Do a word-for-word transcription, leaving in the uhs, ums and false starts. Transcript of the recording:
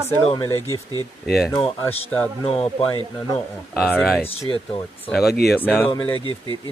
Selomile Gifted. Yeah. No hashtag, no point, no nothing. All right. Straight out. So I gonna give up, man. Selomile Gifted.